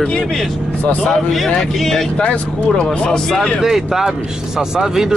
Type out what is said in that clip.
Aqui, bicho. Só sabe, é que tá escuro, mas só sabe deitar, bicho. Só sabe vir.